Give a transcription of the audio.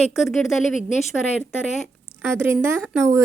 ಎಕ್ಕದ ಗಿಡದಲ್ಲಿ ವಿಘ್ನೇಶ್ವರ ಇರ್ತಾರೆ, ಅದರಿಂದ ನಾವು.